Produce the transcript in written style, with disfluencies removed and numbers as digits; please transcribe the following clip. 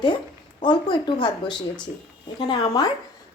অল্প একটু ভাত বসিয়েছি। এখানে আমার।